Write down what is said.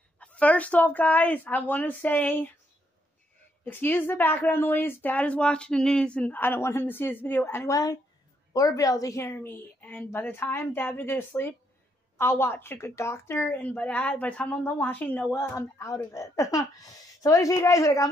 First off, guys, I want to say, excuse the background noise. Dad is watching the news, and I don't want him to see this video anyway, or be able to hear me. And by the time Dad goes to sleep, I'll watch A Good Doctor, and by the time I'm done watching Noah, I'm out of it. So I want to show you guys what I got.